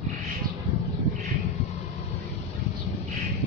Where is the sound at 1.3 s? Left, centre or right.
Left.